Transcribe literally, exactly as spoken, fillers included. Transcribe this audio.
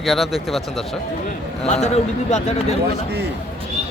Getup দেখতে পাচ্ছেন দর্শক। বাচ্চাটা উঠে দিই, বাচ্চাটা দেখবো না।